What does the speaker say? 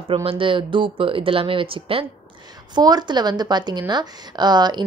அப்புறம் வந்து தூப்பு இதெல்லாமே வச்சுக்கிட்டேன். ஃபோர்த்தில் வந்து பார்த்திங்கன்னா.